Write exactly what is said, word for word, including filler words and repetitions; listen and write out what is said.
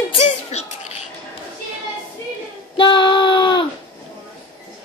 Non.